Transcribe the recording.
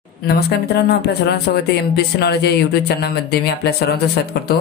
नमस्कार मित्रांनो, आपल्या सर्वांचं स्वागत आहे MPSC knowledge या यूट्यूब चॅनलमध्ये. मी आपल्या सर्वांचं स्वागत करतो.